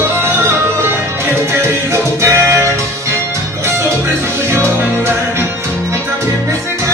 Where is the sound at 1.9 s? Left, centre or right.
Right.